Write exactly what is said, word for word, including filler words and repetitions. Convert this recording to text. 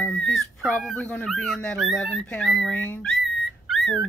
Um, he's probably gonna be in that eleven pound range, full.